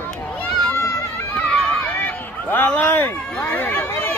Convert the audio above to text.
Right lane.